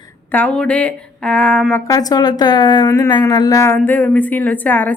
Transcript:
தவிடு, மக்காச்சோளத்தை வந்து நாங்கள் நல்லா வந்து மிஷினில் வச்சு.